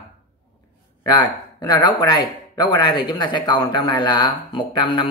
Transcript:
Rồi, chúng ta rút qua đây, rút qua đây thì chúng ta sẽ còn trong này là 150.